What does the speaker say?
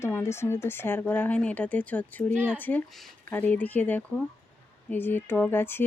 তোমাদের সঙ্গে তো শেয়ার করা হয়নি। এটাতে চচ্চড়ি আছে, আর এদিকে দেখো এই যে টক আছে।